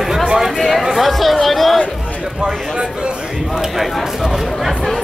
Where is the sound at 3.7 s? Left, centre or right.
Centre.